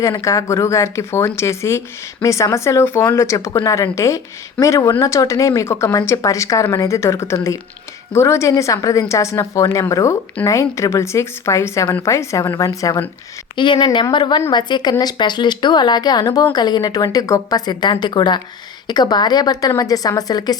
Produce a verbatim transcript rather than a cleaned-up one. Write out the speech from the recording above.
గనక గురువుగారికి ఫోన్ చేసి మీ సమస్యలు ఫోన్లో చెప్పుకున్నారంటే మీరు ఉన్న చోటనే మీకు ఒక మంచి పరిష్కారం అనేది దొరుకుతుంది. గురూజీని సంప్రదించాల్సిన phone number nine triple six five seven five seven one seven. ఈయన నెంబర్ వన్ వశీకరణ స్పెషలిస్టు, అలాగే అనుభవం కలిగినటువంటి గొప్ప సిద్ధాంతి కూడా. ఇక భార్యాభర్తల మధ్య సమస్యలకి.